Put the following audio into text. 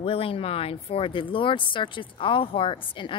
Willing mind, for the Lord searcheth all hearts and